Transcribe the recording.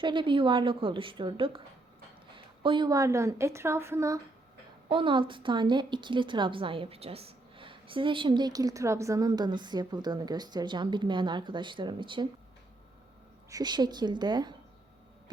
Şöyle bir yuvarlak oluşturduk. O yuvarlağın etrafına 16 tane ikili trabzan yapacağız. Size şimdi ikili trabzanın da nasıl yapıldığını göstereceğim bilmeyen arkadaşlarım için. Şu şekilde.